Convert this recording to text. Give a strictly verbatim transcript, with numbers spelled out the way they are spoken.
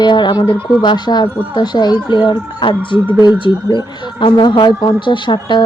Player, আমাদের খুব আশা আর প্রত্যাশা এই প্লেয়ার আর জিতবেই জিতবে। আমরা হয় পঞ্চাশ ষাট টাকা।